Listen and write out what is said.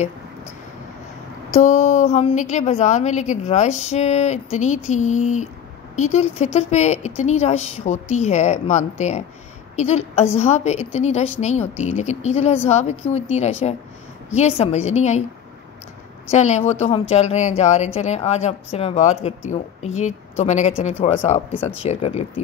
तो हम निकले बाज़ार में, लेकिन रश इतनी थी। ईद उल फितर पे इतनी रश होती है मानते हैं, ईद उल अज़हा पे इतनी रश नहीं होती, लेकिन ईद उल अज़हा पे क्यों इतनी रश है ये समझ नहीं आई। चलें वो तो हम चल रहे हैं जा रहे हैं, चलें आज आपसे मैं बात करती हूँ। ये तो मैंने कहा चलें थोड़ा सा आपके साथ शेयर कर लेती हूँ।